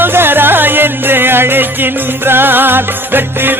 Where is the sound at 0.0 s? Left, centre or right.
Right.